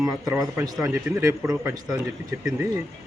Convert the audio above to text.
తర్వాత పంచుతా అని చెప్పింది, రేపు కూడా పంచుతా అని చెప్పింది.